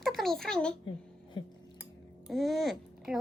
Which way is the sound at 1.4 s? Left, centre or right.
Centre.